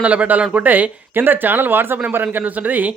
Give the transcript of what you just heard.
పెట్టాలనుకుంటే కింద channel WhatsApp number అని కనిపిస్తుంది.